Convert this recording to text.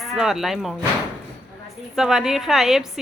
สอดไล่มองอยู่ สวัสดีค่ะ FC.